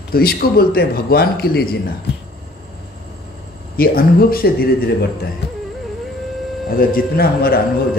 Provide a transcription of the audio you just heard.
तो इसको बोलते हैं भगवान के लिए जीना। ये अनुभव से धीरे धीरे बढ़ता है। अगर जितना हमारा अनुभव।